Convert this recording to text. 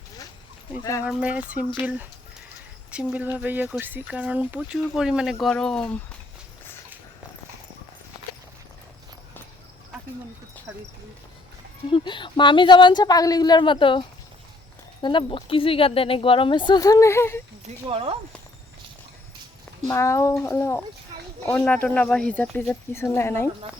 এই যে আমার মেয়ে সিম্পল সিম্পল ভাবে ইয়ে করছি, কারণ প্রচুর পরিমাণে গরম। মামি যেমন পাগলিগুলোর মতো না, কিছুই গাদ দেয় নাই গরমের জন্য। মাও হলো ওড়না টোনা বা হিজাব টিজাব কিছু নেয় নাই।